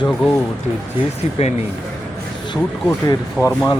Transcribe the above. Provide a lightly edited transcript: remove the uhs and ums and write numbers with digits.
জগৎ JC Penney sweet কোটের formal.